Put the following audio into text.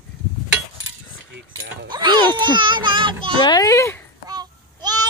Ready?